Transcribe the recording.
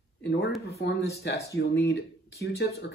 In order to perform this test, you'll need Q-tips or